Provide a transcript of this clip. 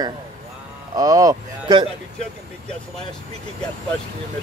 Oh, wow. Oh, Yeah, I took him because last week he got busted in the